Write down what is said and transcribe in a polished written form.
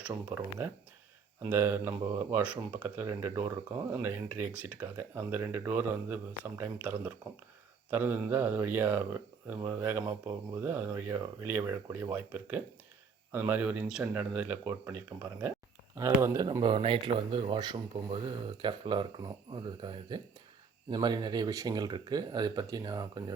Washroom போகிறவங்க அந்த நம்ம வாஷ்ரூம் பக்கத்தில் ரெண்டு டோர் இருக்கும், அந்த என்ட்ரி எக்ஸிட்டுக்காக. அந்த ரெண்டு டோர் வந்து சம்டைம் திறந்துருக்கும். திறந்துருந்தால் அது வழியாக வேகமாக போகும்போது அது வழியாக வெளியே விழக்கூடிய வாய்ப்பு இருக்குது. அந்த மாதிரி ஒரு இன்சிடென்ட் நடந்ததில் கோட் பண்ணியிருக்கேன் பாருங்கள். அதனால் வந்து நம்ம நைட்டில் வந்து வாஷ்ரூம் போகும்போது கேர்ஃபுல்லாக இருக்கணும். அதுக்காக இது இந்த மாதிரி நிறைய விஷயங்கள் இருக்குது. அதை பற்றி நான் கொஞ்சம்.